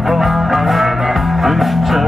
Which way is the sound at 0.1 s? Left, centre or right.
Centre.